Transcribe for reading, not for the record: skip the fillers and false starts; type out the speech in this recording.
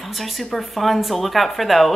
Those are super fun, so look out for those.